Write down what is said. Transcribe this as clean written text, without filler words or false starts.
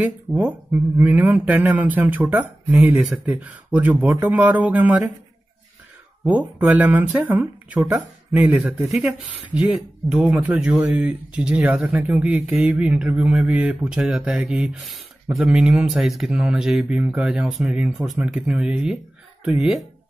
वो minimum 10 mm से हम छोटा नहीं ले सकते। और जो बॉटम बार हो गए हमारे वो 12 mm से हम छोटा नहीं ले सकते, ठीक है। ये दो मतलब जो चीज़ें याद रखना, क्योंकि कई भी इंटरव्यू में भी ये पूछा जाता है कि मतलब मिनिमम साइज़ कितना होना चाहिए बीम का, या उसमें रीइंफोर्समेंट कितनी होनी चाहिए, तो ये।